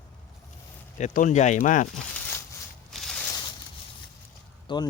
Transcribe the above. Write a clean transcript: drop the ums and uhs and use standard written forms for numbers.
แต่ต้นใหญ่มาก ต้น